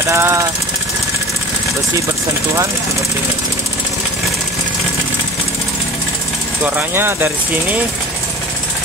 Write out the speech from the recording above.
Ada besi bersentuhan seperti ini. Suaranya dari sini.